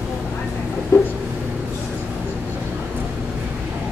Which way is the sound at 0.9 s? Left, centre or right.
Left.